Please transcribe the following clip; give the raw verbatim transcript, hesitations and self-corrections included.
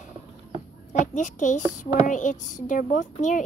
Like this case where it's they're both near.